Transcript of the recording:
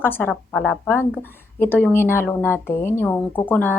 Kasarap pala pag ito yung hinalo natin, yung coconut.